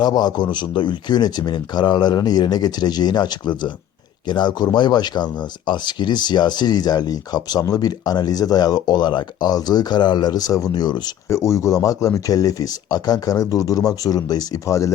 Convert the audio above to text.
Karabağ konusunda ülke yönetiminin kararlarını yerine getireceğini açıkladı. Genelkurmay Başkanlığı askeri siyasi liderliğin kapsamlı bir analize dayalı olarak aldığı kararları savunuyoruz ve uygulamakla mükellefiz. Akan kanı durdurmak zorundayız ifadeleri.